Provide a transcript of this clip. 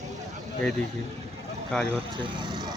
এইদিকে কাজ হচ্ছে।